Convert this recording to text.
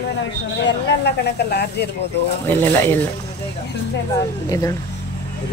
ಎಲ್ಲ ಕಣಕ ಲಾರ್ಜ್ ಇರ್ಬೋದು. ಎಲ್ಲೆಲ್ಲ ಎಲ್ಲ ಇದು.